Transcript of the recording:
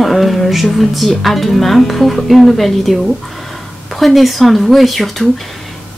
Je vous dis à demain pour une nouvelle vidéo. Prenez soin de vous et surtout,